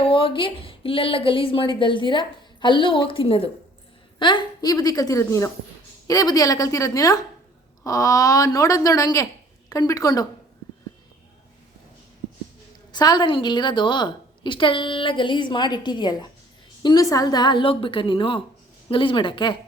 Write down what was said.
ಹೋಗಿ ಇಲ್ಲೆಲ್ಲ ಗಲೀಜು ಮಾಡಿದ್ದಲ್ದಿರ ಅಲ್ಲೂ ಹೋಗಿ ತಿನ್ನೋದು. ಹಾಂ, ಈ ಬುದ್ಧಿ ಕಲ್ತಿರೋದು ನೀನು? ಇದೇ ಬುದ್ಧಿ ಎಲ್ಲ ಕಲ್ತಿರೋದು ನೀನು? ನೋಡೋದು ನೋಡು ಹಂಗೆ ಕಣ್ಬಿಟ್ಕೊಂಡು. ಸಾಲ್ದ ನಿಂಗೆ ಇಲ್ಲಿರೋದು? ಇಷ್ಟೆಲ್ಲ ಗಲೀಜು ಮಾಡಿ ಇಟ್ಟಿದೆಯಲ್ಲ, ಇನ್ನೂ ಸಾಲ್ದ? ಅಲ್ಲೋಗ್ಬೇಕಾ ನೀನು ಗಲೀಜು ಮಾಡೋಕ್ಕೆ?